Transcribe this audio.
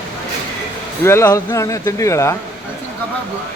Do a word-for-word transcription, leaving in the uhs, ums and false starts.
ಇವೆಲ್ಲ ಹಲಸಿನ ಹಣ್ಣಿನ ತಿಂಡಿಗಳ? ಹಲಸಿನ ಕಬಾಬು.